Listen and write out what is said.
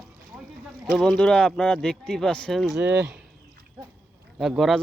তো বন্ধুরা, আপনারা দেখতেই পাচ্ছেন যে গড়া।